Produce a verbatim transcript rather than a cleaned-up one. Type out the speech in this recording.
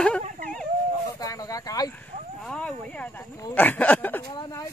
Có tan rồi ra coi. Rồi quỷ ơi.